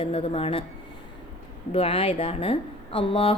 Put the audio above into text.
എന്നതുമാണ്. ദുആ ഇതാണ്. അല്ലാഹു.